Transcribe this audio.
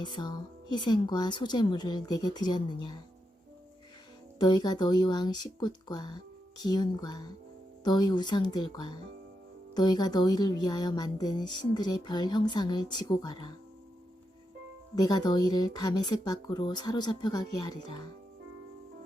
에서 희생과 소제물을 내게 드렸느냐? 너희가 너희 왕 식굿과 기윤과 너희 우상들과 너희가 너희를 위하여 만든 신들의 별 형상을 지고 가라. 내가 너희를 다메섹 밖으로 사로잡혀가게 하리라.